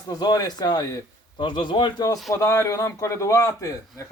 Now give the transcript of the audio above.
Зоря сяє. Тож дозвольте, господарю, нам колядувати. Нехай